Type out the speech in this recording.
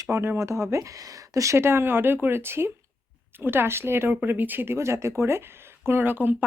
পাউন্ডের মতো হবে। তো সেটা আমি অর্ডার করেছি, ওটা আসলে এটার উপরে বিছিয়ে দিব যাতে করে কোনো রকম।